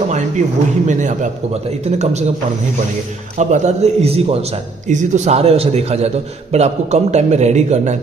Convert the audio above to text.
IMP वही मैंने यहाँ पे आपको बताया, इतने कम से कम पढ़ने ही पड़ेंगे। अब बता देते ईजी कौन सा है। ईजी तो सारे वैसे देखा जाए तो, बट आपको कम टाइम में रेडी करना है।